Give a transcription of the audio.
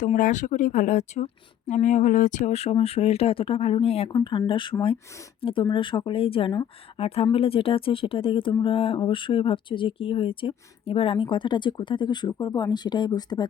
তোমরা? আশা করি ভালো আছো। আমিও ভালো আছি। অবশ্য আমার শরীরটা এতটা ভালো নেই, এখন ঠান্ডার সময়, তোমরা সকলেই জানো। আর থাম্বনেলে যেটা আছে সেটা দেখে তোমরা অবশ্যই ভাবছো যে কী হয়েছে। এবার আমি কথাটা যে কোথা থেকে শুরু করব আমি সেটাই বুঝতে পারছি।